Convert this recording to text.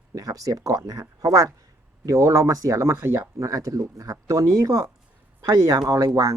นะครับ เสียบก่อนนะฮะเพราะว่า เดี๋ยวเรามาเสียบแล้วมันขยับมันอาจจะหลุดนะครับ ตัวนี้ก็ พยายามเอาอะไรวาง